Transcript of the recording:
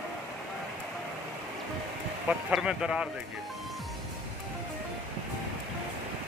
पत्थर में दरार देखिए।